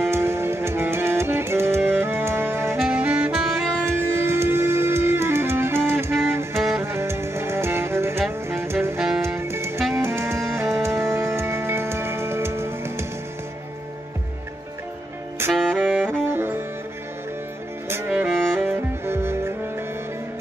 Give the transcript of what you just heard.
(no speech)